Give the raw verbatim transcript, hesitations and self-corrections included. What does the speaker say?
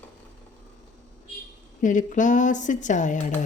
ഒരു ഗ്ലാസ് ചായ അവിടെ.